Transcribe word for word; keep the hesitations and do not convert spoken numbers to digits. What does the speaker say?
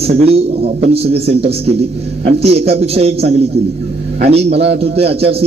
सगळी आपण सगळी सेंटर्स केली आणि ती एकापेक्षा एक चांगली केली. आणि मला आठवतंय, आचारसंहिता.